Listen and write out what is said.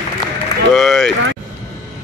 Good.